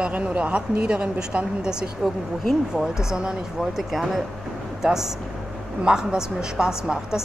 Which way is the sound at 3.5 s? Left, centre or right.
Centre.